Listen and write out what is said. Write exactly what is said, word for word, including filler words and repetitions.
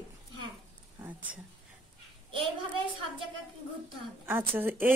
হ্যাঁ। আচ্ছা, এইভাবে সব জায়গাকে ঘুরতে হবে। আচ্ছা।